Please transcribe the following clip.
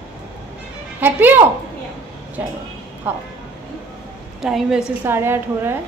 Happy हो? चलो खाओ। टाइम वैसे 8:30 हो रहा है।